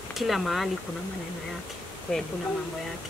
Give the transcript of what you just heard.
Kila mahali kuna maneno yake. Kweli. Kuna mambo yake.